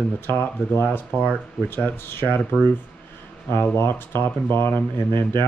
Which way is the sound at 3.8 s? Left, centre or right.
Left.